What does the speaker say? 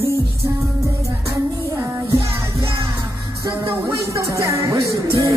사는 데가 아니야. Yeah. So don't waste no time.